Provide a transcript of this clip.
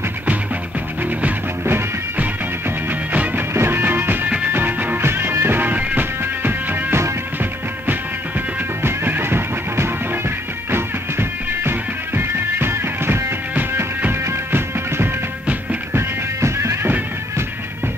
(no speech)